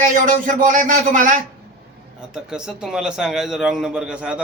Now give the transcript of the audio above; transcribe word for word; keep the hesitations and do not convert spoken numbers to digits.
एवढा उशीर बोलायचं ना तुम्हाला. आता कसं तुम्हाला सांगायचं रॉंग नंबर कसा आता?